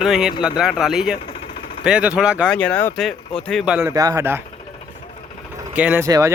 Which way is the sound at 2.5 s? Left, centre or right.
Centre.